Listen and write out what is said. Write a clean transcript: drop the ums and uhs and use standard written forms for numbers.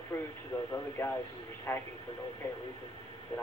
Prove to those other guys who were just hacking for no apparent reason that